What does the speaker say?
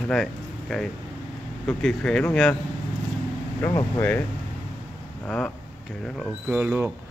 Thế này, cây cực kỳ khỏe luôn nha, rất là khỏe. Đó, cây rất là ok luôn.